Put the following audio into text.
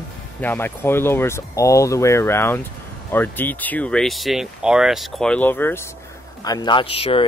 Now my coilovers all the way around are D2 Racing RS coilovers. I'm not sure